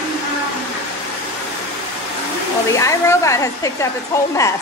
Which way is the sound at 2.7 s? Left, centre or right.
Centre.